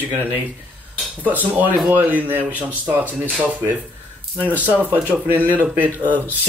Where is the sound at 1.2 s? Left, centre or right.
Right.